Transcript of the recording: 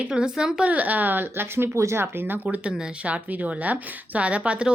வந்து சிம்பிள் லக்ஷ்மி பூஜை அப்படின்னு தான் கொடுத்துருந்தேன் ஷார்ட் வீடியோவில். ஸோ அதை பார்த்துட்டு.